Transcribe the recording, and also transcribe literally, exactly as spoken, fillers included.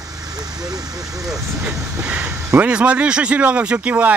Я говорил в прошлый раз. Вы не смотри, что Серега все кивает.